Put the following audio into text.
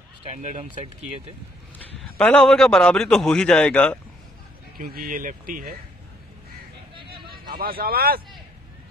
Standard हम set किए थे। पहला ओवर का बराबरी तो हो ही जाएगा क्योंकि ये लेफ्टी है। शाबाश शाबाश।